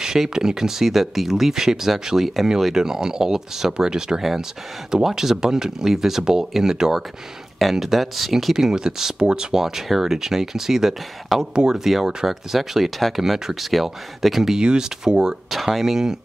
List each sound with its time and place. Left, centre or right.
0.3 s speech: centre
4.2 s speech: centre
8.5 s speech: centre
9.6 s speech: centre